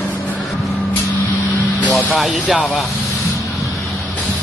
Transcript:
我看一下吧。